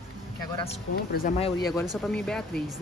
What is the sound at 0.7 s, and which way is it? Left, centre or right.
Speech, left.